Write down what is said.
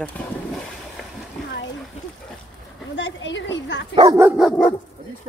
Nee. Want dat is enige die water.